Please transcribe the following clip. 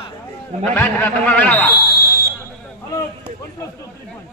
இந்த மேட்ச் நடத்தமா வேணாவா?